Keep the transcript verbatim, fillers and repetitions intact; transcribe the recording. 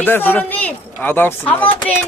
Edersin. Sorun değil. Adamsın. Ama beğeni.